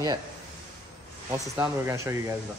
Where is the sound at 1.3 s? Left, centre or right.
Centre.